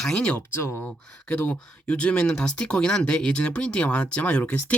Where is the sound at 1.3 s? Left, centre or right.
Left.